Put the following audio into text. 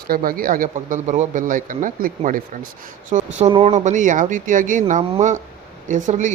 Subscribe ಆಗಿ, ಹಾಗೆ ಪಕ್ಕದಲ್ಲಿ ಬರುವ ಬೆಲ್ ಐಕನ್ನ ಕ್ಲಿಕ್ ಮಾಡಿ ಫ್ರೆಂಡ್ಸ್. ಸೊ ನೋಡೋಣ ಬನ್ನಿ, ಯಾವ ರೀತಿಯಾಗಿ ನಮ್ಮ ಹೆಸರಲ್ಲಿ.